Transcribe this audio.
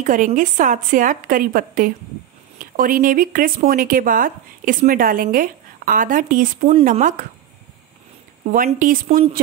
करेंगे 7 से 8 करी पत्ते और इन्हें भी क्रिस्प होने के बाद इसमें डालेंगे आधा टीस्पून नमक, 1 टीस्पून।